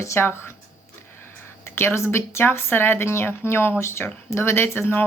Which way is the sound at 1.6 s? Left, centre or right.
Left.